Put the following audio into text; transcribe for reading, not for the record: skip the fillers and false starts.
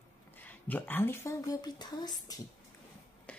Your elephant will be thirsty.